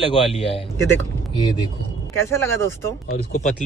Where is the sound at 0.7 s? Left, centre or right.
Centre.